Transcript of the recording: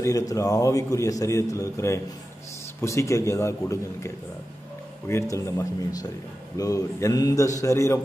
சரீரத்தில், ஆவிக்குரிய சரீரத்தில் இருக்கிற புசிக்க ஏதாவது கொடுங்கன்னு கேட்கிறார். உயிர்த்தெழுந்த மகிமையின் சரீரம். Glory. எந்த சரீரம்?